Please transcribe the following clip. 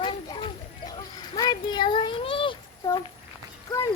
আমার বিয়ে হয়নি। তখন।